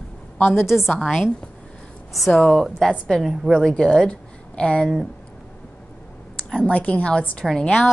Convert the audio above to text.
On the design, so that's been really good, and I'm liking how it's turning out.